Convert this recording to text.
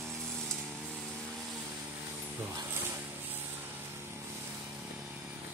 So.